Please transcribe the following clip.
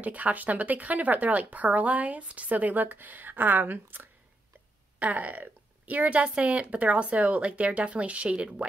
To catch them, but they kind of are, they're like pearlized, so they look iridescent, but they're also like, they're definitely shaded